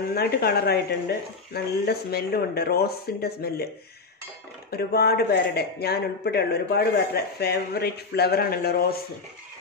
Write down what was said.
നന്നായിട്ട് കളറായിട്ടുണ്ട്, നല്ല സ്മെല്ലും ഉണ്ട്, റോസിന്റെ സ്മെല്ല്. ഒരുപാട് പേരുടെ, ഞാൻ ഉൾപ്പെടെയുള്ള ഒരുപാട് പേരുടെ ഫേവറേറ്റ് ഫ്ലവറാണല്ലോ റോസ്.